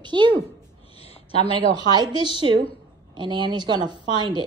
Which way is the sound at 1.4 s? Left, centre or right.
Centre.